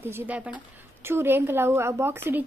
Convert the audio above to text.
ದಾಯೆ ಪಂಡ ಚೂರು ಎಂಕಲ ಅವು ಆ ಬಾಕ್ಸ್.